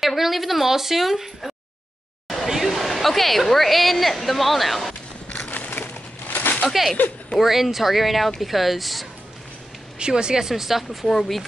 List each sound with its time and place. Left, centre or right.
0.0 s speech: centre
5.5 s a sound: left
7.3 s speech: centre
9.9 s speech: right
10.5 s speech: centre
11.1 s speech: centre